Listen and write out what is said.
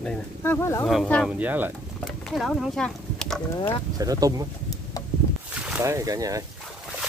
Đây nè. Không có lỗ không sao. Mình giá lại. Cái lỗ này không sao. Được. Sợ nó tung á. Đấy cả nhà ơi.